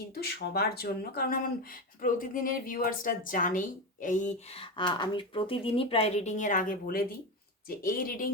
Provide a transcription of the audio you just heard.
কিন্তু সবার জন্য, কারণ আমার প্রতিদিনের ভিউয়ার্সরা জানেই, এই আমি প্রতিদিনই প্রায় রিডিংয়ের আগে বলে দিই যে এই রিডিং।